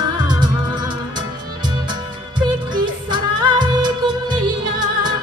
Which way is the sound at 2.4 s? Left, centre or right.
Centre.